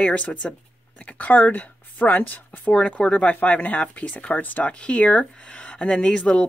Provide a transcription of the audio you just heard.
So it's like a card front, a 4¼ by 5.5 piece of cardstock here. And then these little